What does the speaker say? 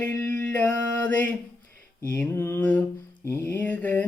ഇന്ന്.